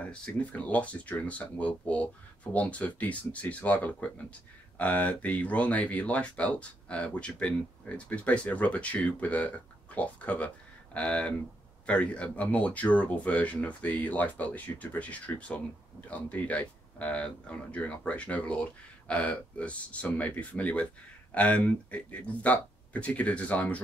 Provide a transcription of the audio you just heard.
Significant losses during the Second World War for want of decent sea survival equipment. The Royal Navy lifebelt, which had been, it's basically a rubber tube with a cloth cover, a more durable version of the lifebelt issued to British troops on D-Day during Operation Overlord, as some may be familiar with. That particular design was